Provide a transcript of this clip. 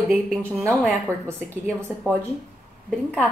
De repente não é a cor que você queria, você pode brincar.